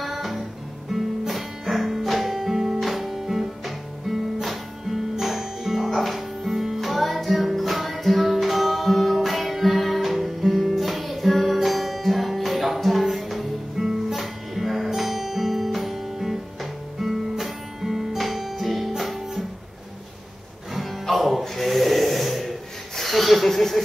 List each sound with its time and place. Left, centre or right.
0.0 s music: centre
13.8 s music: centre
14.1 s music: centre
21.2 s snort: centre